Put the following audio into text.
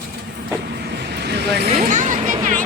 ఇదిగోండి.